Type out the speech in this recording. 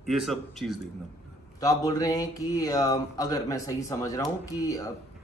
ये सब चीज़ देखना पड़ता है। तो आप बोल रहे हैं कि अगर मैं सही समझ रहा हूं कि